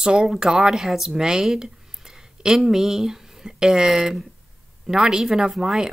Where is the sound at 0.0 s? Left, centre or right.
Centre.